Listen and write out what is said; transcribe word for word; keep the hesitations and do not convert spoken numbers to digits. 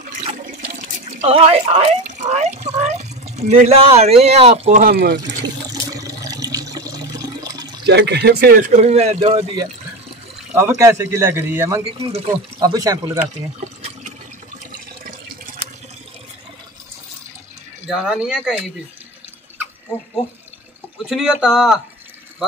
आए आए आए आए, नहला रहे हैं आपको हम। चेक करें, फेस को भी मैंने धो दिया। अब कैसे की लग रही है मंकी किंग? रुको, अब शैम्पू लगाते हैं। जाना नहीं है कहीं भी। ओह ओह, कुछ नहीं होता।